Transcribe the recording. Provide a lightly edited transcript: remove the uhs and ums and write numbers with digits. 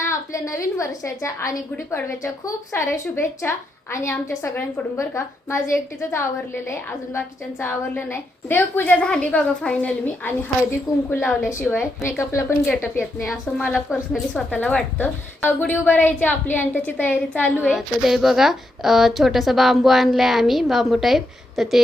आपल्या नवीन वर्षाच्या आणि गुढीपाडव्याच्या खूप साऱ्या शुभेच्छा आणि आमच्या सगळ्यांकडून बरं का. माझं एकटीचंच आवरलेलं आहे, अजून बाकीच्यांचं आवरलं नाही. देवपूजा झाली बघा फायनल मी, आणि हळदी कुंकू लावल्याशिवाय मेकअपला पण गेटअप येत नाही असं मला पर्सनली स्वतःला वाटतं. गुढी उभं राहायची आपली आणि त्याची तयारी चालू आहे. तर ते बघा, छोटासा बांबू आणलाय आम्ही, बांबू टाईप. तर ते.